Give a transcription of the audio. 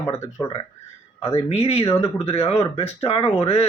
படத்துக்கு சொல்கிறேன். அதை மீறி இதை வந்து கொடுத்துருக்காங்க. ஒரு பெஸ்ட்டான ஒரு.